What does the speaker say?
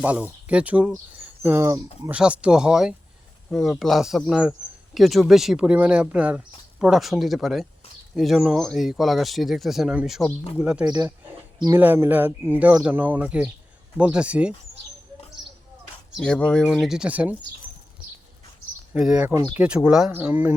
ভালো কেঁচুর স্বাস্থ্য হয়, প্লাস আপনার কেঁচু বেশি পরিমাণে আপনার প্রোডাকশন দিতে পারে। এই জন্য এই কলা গাছটি দেখতেছেন, আমি সবগুলাতে এটা মিলায় মিলায় দেওয়ার জন্য ওনাকে বলতেছি, এভাবে উনি দিতেছেন। এই যে এখন কেঁচুগুলা।